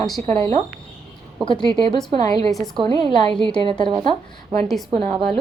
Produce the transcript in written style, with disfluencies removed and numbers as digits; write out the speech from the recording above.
Nonstick కడాయిలో ఒక 3 table spoon oil వేసేసుకొని ఇలా ఆయిల్ హీట్ అయిన తర్వాత 1 టీ స్పూన్ ఆవాలు.